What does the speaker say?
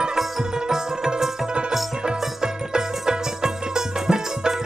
(no speech)